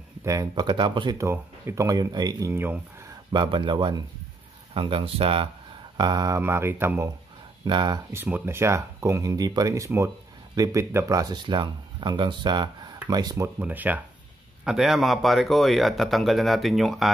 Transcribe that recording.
Then pagkatapos ito ngayon ay inyong babanlawan hanggang sa makita mo na smooth na siya. Kung hindi pa rin smooth, repeat the process lang hanggang sa ma-smooth mo na siya. At ayan mga pare ko, at natanggal na natin yung